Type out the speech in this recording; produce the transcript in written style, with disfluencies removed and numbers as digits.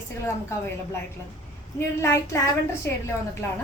നമുക്ക് അവൈലബിൾ ആയിട്ടുള്ളത്. ഇനി ഒരു ലൈറ്റ് ലാവൻഡർ ഷെയ്ഡിൽ വന്നിട്ടുള്ളതാണ്.